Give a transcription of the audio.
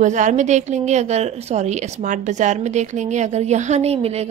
बाज़ार में देख लेंगे, अगर सॉरी स्मार्ट बाज़ार में देख लेंगे, अगर यहाँ नहीं मिलेगा।